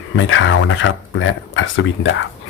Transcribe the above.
ไม้เท้านะครับ และอัศวินดาบ